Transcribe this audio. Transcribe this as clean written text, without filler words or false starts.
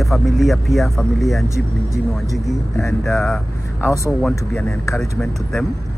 Familia pia, familia ya Jimmy Wanjigi, and I also want to be an encouragement to them.